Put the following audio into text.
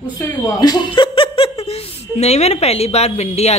उससे भी हुआ। नहीं, मैंने पहली बार भिंडी।